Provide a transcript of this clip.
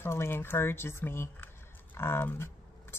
Definitely encourages me.